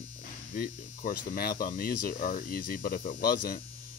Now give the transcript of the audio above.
Of course, the math on these are easy, but if it wasn't,